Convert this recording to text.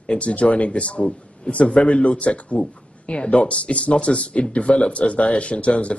into joining this group. It's a very low-tech group. Yeah. It's not as developed as Daesh in terms of